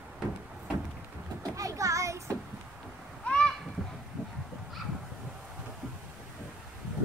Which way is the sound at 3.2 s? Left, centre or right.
Centre.